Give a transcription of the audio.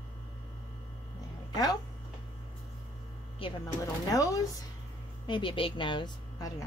There we go. Give him a little nose. Maybe a big nose. I don't know.